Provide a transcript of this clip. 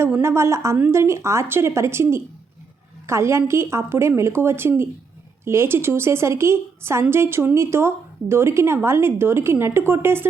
ఉన్న వాళ్ళ అందరినీ ఆశ్చర్యపరిచింది. కళ్యాణ్కి అప్పుడే మెలకు వచ్చింది. లేచి చూసేసరికి సంజయ్ చున్నీతో దొరికిన వాళ్ళని దొరికినట్టు కొట్టేస్తున్నాడు.